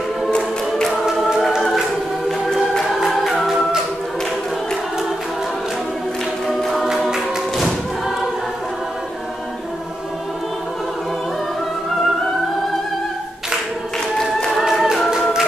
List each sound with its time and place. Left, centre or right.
2.2 s choir: centre
3.0 s music: centre
6.4 s choir: centre
14.6 s music: centre